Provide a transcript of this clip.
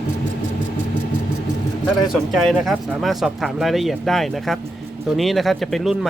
ถ้าใครสนใจนะครับ สามารถสอบถามรายละเอียดได้นะครับ ตัวนี้นะครับจะเป็นรุ่นใหม่